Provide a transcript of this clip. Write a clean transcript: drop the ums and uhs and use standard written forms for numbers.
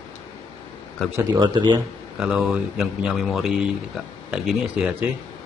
Gak bisa di order ya. Kalau yang punya memori kayak gini SDHC.